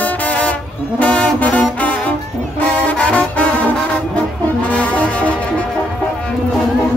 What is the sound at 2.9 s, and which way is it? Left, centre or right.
Brass instrument, left.